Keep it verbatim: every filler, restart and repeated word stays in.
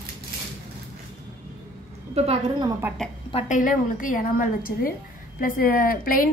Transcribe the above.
இப்போ பார்க்குறது நம்ம பட்டை. பட்டையில் உங்களுக்கு எனாமல் வச்சது ப்ளஸ் பிளெயின்.